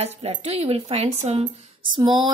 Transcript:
Plateau, you will find some small